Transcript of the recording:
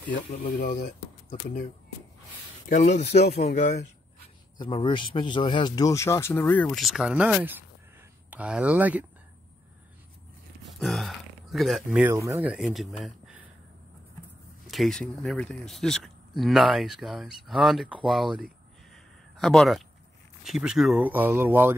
Yep, look at all that up in there. Gotta love the cell phone, guys. That's my rear suspension, so it has dual shocks in the rear, which is kind of nice. I like it. Look at that mill, man. Look at that engine, man. Casing and everything. It's just nice, guys. Honda quality. I bought a cheaper scooter a little while ago.